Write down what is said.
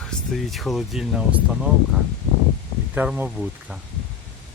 Стоїть холодильна установка і термобудка.